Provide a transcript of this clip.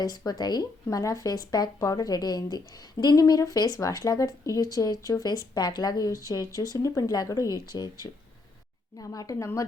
కలిసిపోతాయి. మన face pack powder ready అయింది. దీన్ని మీరు ఫేస్ వాష్ లాగా యూజ్ చేయొచ్చు, ఫేస్ ప్యాక్ లాగా యూజ్ చేయొచ్చు, సున్నిపిండి లాగా కూడా యూజ్ చేయొచ్చు. నా మాట నమ్మొద్దు.